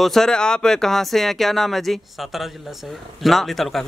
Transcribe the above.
तो सर आप कहाँ से हैं, क्या नाम है जी? सातारा जिला से, ना। जावली तालुका।